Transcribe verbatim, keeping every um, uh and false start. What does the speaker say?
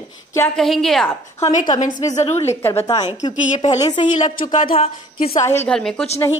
क्या कहेंगे आप, हमें कमेंट्स में जरूर लिखकर बताएं, क्योंकि ये पहले से ही लग चुका था कि साहिल घर में कुछ नहीं।